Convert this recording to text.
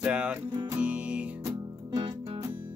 Down, E.